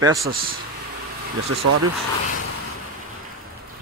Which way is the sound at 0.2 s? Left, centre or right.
Right.